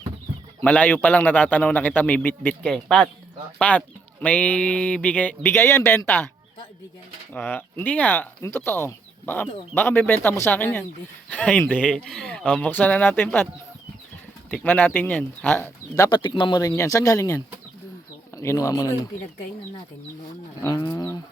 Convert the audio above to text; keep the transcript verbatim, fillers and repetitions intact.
Malayo pa lang natatanaw na kita, may bit-bit ka eh. Pat, Pat, may bigay, bigay yan, benta. Bigay. Ah, hindi nga, yung totoo. Baka, baka may benta mo sa akin yan. Hindi. O, buksan na natin, Pat. Tikman natin yan. Ha, dapat tikman mo rin yan. Saan galing yan? Doon po. Ginawa mo na no. Yung pinagkainan natin noon na. Ah.